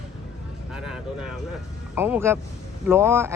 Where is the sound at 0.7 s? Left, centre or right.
Centre.